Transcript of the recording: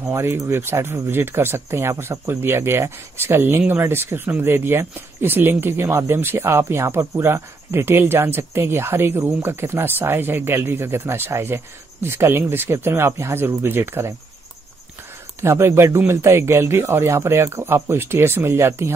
हमारी वेबसाइट पर विजिट कर सकते हैं। यहाँ पर सब कुछ दिया गया है, इसका लिंक मैंने डिस्क्रिप्शन में दे दिया है। इस लिंक के माध्यम से आप यहाँ पर पूरा डिटेल जान सकते हैं कि हर एक रूम का कितना साइज है, गैलरी का कितना साइज है, जिसका लिंक डिस्क्रिप्शन में आप यहाँ जरूर विजिट करें। तो यहाँ पर एक बेडरूम मिलता है, एक गैलरी और यहाँ पर एक आपको स्टेयर्स मिल जाती हैं।